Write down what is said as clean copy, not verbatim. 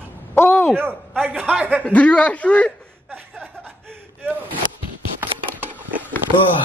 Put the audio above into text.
Oh! Yo, I got it! Did you actually? Yo.